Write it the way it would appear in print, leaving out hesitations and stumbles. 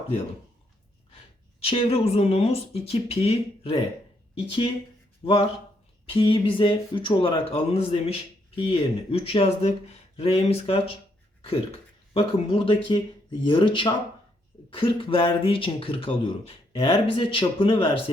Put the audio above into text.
Hesaplayalım. Çevre uzunluğumuz 2 pi r. 2 var. Pi'yi bize 3 olarak alınız demiş. Pi yerine 3 yazdık. R'miz kaç? 40. Bakın buradaki yarı çap 40 verdiği için 40 alıyorum. Eğer bize çapını verse